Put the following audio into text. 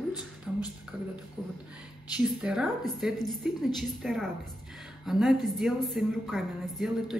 Лучше, потому что когда такая вот чистая радость, а это действительно чистая радость. Она это сделала своими руками, она сделала это.